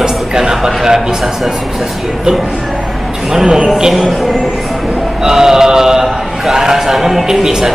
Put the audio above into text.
Pastikan apakah bisa sesukses YouTube, cuman mungkin ke arah sana mungkin bisa.